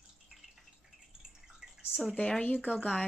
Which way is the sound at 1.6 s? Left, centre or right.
Centre.